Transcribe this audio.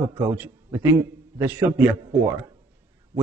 Approach, we think there should be a core.